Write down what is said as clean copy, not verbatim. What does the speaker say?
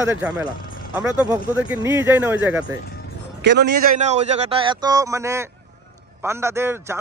ঝামেলা। আমরা তো ভক্তদেরকে নিয়ে যাই না ওই জায়গাতে। কেন নিয়ে যাই না? ওই জায়গাটা এত মানে পান্ডাদের।